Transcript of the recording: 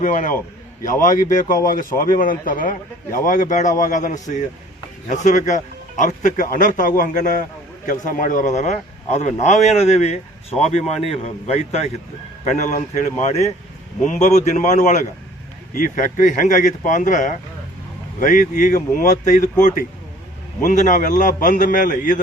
ಸ್ವಾಭಿಮಾನ ಅವರು ಯಾವಾಗ ಬೇಕೋ ಅವಾಗ ಸ್ವಾಭಿಮಾನ ಅಂತಾರ, ಯಾವಾಗ ಬೇಡ ಅವಾಗ ಅದನ್ನು ಹೆಸರಿಗೆ ಅರ್ಥಕ್ಕೆ ಅನರ್ಥ ಆಗುವ ಹಂಗನ ಕೆಲಸ ಮಾಡಿದವರು ಅದಾರ. ಆದ್ರೆ ನಾವೇನದೇವಿ, ಸ್ವಾಭಿಮಾನಿ ರೈತ ಹಿತ್ ಪೆನಲ್ ಅಂತ ಹೇಳಿ ಮಾಡಿ ಮುಂಬರುವ ದಿನಮಾನ ಒಳಗೆ ಈ ಫ್ಯಾಕ್ಟ್ರಿ ಹೆಂಗಾಗೈತಪ್ಪ ಅಂದ್ರೆ, ರೈತ ಈಗ 35 ಕೋಟಿ ಮುಂದೆ ನಾವೆಲ್ಲ ಬಂದ ಮೇಲೆ ಇದು.